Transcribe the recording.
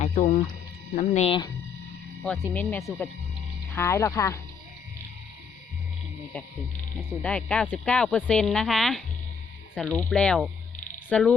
ส่งน้ำแน่ พอซีเมนต์แม่สุก็ ขายแล้วค่ะ นี่ก็คือแม่สุได้ 99% นะคะ สรุปแล้ว สรุป